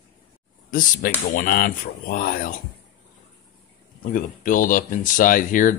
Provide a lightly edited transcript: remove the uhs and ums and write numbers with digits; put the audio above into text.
This has been going on for a while. Look at the buildup inside here.